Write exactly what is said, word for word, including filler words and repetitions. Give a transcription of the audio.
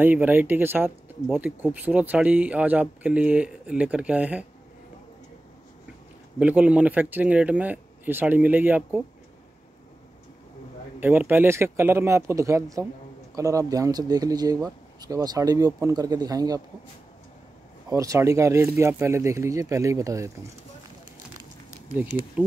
नई वैरायटी के साथ बहुत ही खूबसूरत साड़ी आज आपके लिए लेकर के आए हैं। बिल्कुल मैन्युफैक्चरिंग रेट में ये साड़ी मिलेगी आपको। एक बार पहले इसके कलर मैं आपको दिखा देता हूँ, कलर आप ध्यान से देख लीजिए एक बार, उसके बाद साड़ी भी ओपन करके दिखाएंगे आपको। और साड़ी का रेट भी आप पहले देख लीजिए, पहले ही बता देता हूँ। देखिए टू।